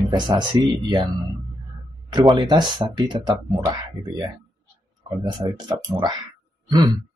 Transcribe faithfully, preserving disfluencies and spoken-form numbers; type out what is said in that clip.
Investasi yang berkualitas tapi tetap murah gitu ya. Kualitas tapi tetap murah. Hmm.